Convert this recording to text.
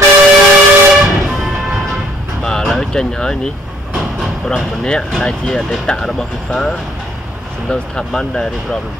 បាទឥឡូវចេញហើយនេះប្រុសម្នាក់ដែលជាអតីតរបស់ FIFA សំដៅស្ថាប័នដែលរៀបរាប់។